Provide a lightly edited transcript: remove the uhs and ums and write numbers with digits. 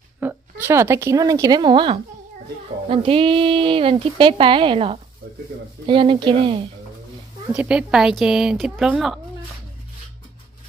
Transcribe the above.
Sao ta kí nó năng kí bé mùa à? Mình thi bé bài lọ. Bây giờ năng kí này. Mình thi bé bài chè, thi lâu nọ.